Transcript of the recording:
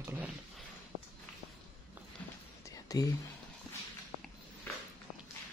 Keluar. Hati-hati.